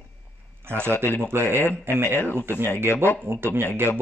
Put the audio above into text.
150 ml untuk minyak gearbox. Untuk minyak gearbox.